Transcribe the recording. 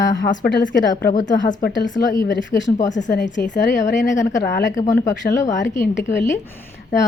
హాస్పిటల్స్కి, ప్రభుత్వ హాస్పిటల్స్లో ఈ వెరిఫికేషన్ ప్రాసెస్ అనేది చేశారు. ఎవరైనా కనుక రాలేకపోయిన పక్షంలో వారికి ఇంటికి వెళ్ళి.